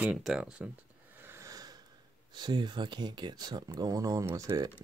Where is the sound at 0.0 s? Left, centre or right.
Centre.